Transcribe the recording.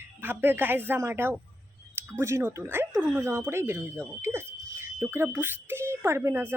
ভাববে গায়ের জামাটাও বুঝি নতুন, আমি পুরনো জামা পরেই বের হয়ে যাবো, ঠিক আছে? লোকেরা বুঝতেই পারবে না যে।